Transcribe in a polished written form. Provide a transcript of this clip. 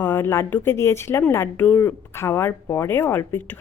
লাড্ডুকে দিয়েছিলাম, লাড্ডুর খাওয়ার পরে অল্প একটু।